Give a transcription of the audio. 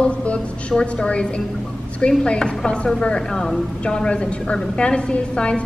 Books, short stories, and screenplays cross over genres into urban fantasy, science